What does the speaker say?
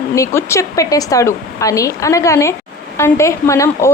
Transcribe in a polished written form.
నీకు చెక్ పెట్టేస్తాడు అని అనగానే, అంటే మనం.